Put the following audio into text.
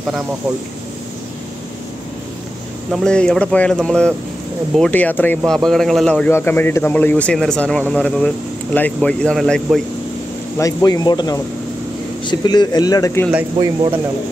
Panama hall. നമ്മൾ എവിടെ പോയാലും നമ്മൾ ബോട്ട് യാത്ര ചെയ്യുമ്പോൾ അപകടങ്ങളെല്ലാം ഒഴിവാക്കാൻ വേണ്ടിയിട്ട് നമ്മൾ യൂസ് ചെയ്യുന്നൊരു സാധനമാണെന്ന് പറയുന്നത് ലൈഫ് ബോയ്. ഇതാണ് life buoy. Life buoy important ആണ്. ഷിപ്പിൽ എല്ലാ ഡെക്കിലും life buoy important ആണ്.